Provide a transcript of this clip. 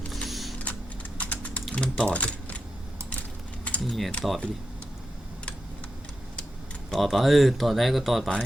มันต่อดิ นี่ไงต่อไปดิ ต่อไปต่อได้ก็ต่อไป